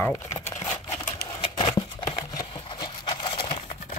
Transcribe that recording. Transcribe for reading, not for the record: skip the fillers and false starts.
Out.